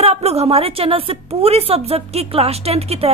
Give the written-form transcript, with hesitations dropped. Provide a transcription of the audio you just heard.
आप लोग हमारे चैनल से पूरी सब्जेक्ट की क्लास 10th की तैयारी।